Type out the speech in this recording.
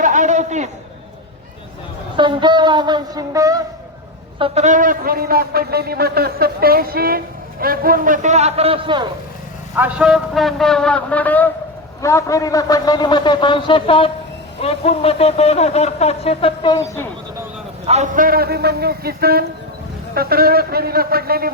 38. Sanjay Vaman Shinde, 17व्या फेरीला पडलेली मतं 87, एकूण मते 1100. अशोक ज्ञानदेव वाघमोडे, या फेरीला पडलेली मते 260, एकूण मते 2787. अवतार अभिमन्यू किसन, 17व्या फेरीला पडलेली.